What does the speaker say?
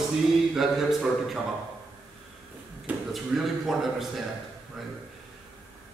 See that hip start to come up. Okay, that's really important to understand, right?